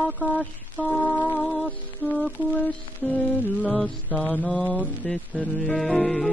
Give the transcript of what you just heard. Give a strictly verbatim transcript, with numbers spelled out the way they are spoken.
Ca spasso cu 'e stelle stanotte tre.